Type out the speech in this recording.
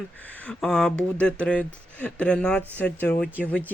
буде 13 років.